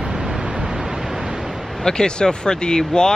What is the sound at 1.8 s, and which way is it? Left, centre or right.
Speech, left.